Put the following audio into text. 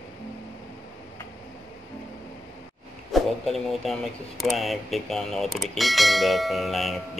Huwag kalimutan mag-subscribe, click on notification bell for online.